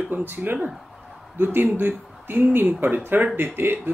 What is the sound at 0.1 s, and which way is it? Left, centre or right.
Speech, right.